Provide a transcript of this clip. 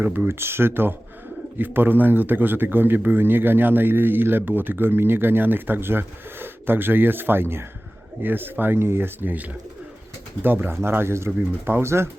Były 3, to i w porównaniu do tego, że te gołębie były nieganiane, ile było tych gołębi nieganianych, także jest fajnie. Jest fajnie, jest nieźle. Dobra, na razie zrobimy pauzę.